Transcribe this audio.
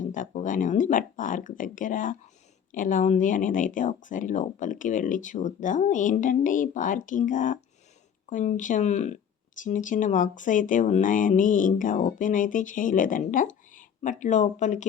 తక్కువగానే ఉంది. But park దగ్గర ఎలా ఉంది అనేది అయితే ఒకసారి లోపలికి వెళ్ళి చూద్దాం. ఏంటంటే ఈ పార్క్ ఇంకా కొంచెం చిన్న చిన్న వర్క్స్ అయితే ఉన్నాయని ఇంకా ఓపెన్ అయితే చేయలేదంట. బట్ లోపలికి.